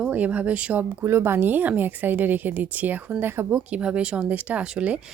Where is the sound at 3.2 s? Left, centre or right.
Right.